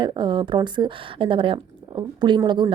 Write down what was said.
Prawns എന്താ പറയുക, പുളിയും മുളകും.